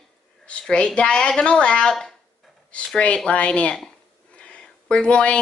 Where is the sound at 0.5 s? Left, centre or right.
Left.